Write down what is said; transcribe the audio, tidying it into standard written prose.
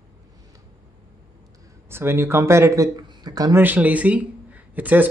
So when you compare it with the conventional AC, it says